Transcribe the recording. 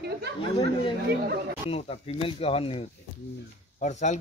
होता फीमेल के हॉर्न नहीं होते। हर साल।